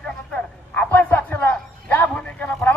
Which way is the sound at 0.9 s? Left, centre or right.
Left.